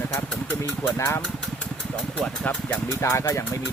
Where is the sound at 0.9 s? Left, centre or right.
Left.